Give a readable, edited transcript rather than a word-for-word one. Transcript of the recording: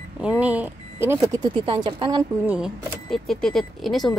Ini begitu ditancapkan kan bunyi tit tit tit. Ini sumber.